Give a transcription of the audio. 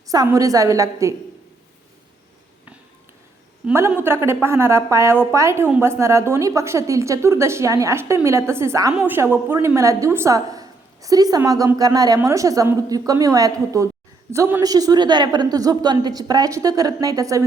सामोरे जावे लागते. मलमूत्राकडे पाहणारा, पायावर पाय ठेवून बसणारा, दोन्ही पक्षातील चतुर्दशी आणि अष्टमीला तसेच अमावस्या व पौर्णिमेला दिवसा स्त्री समागम करणाऱ्या मनुष्याचा मृत्यू कमी वयात होतो. जो मनुष्य सूर्योदयापर्यंत झोपतो आणि त्याची प्रायश्चित करत नाही त्याचा.